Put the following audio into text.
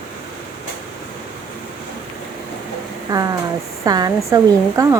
สารสวิงก็